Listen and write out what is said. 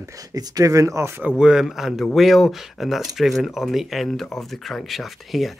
It's driven off a worm and a wheel, and that's driven on the end of the crankshaft here.